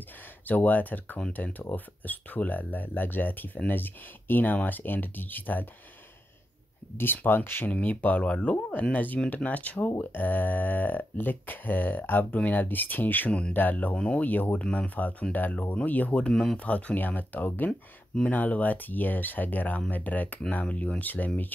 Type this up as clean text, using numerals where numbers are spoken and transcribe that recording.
The water content of stool አለ፣ laxative፣ እነዚህ enemas and digestive dysfunction የሚባሉ አሉ። እነዚህ ምንድን ናቸው? ልክ abdominal distension ኑ እንዳለ ሆኖ፣ የሆድ መንፋቱ እንዳለ ሆኖ፣ የሆድ መንፋቱን ያመጣው ግን ምናልባት የሰገራ መድረቅ ምናምን ሊሆን ስለሚችል።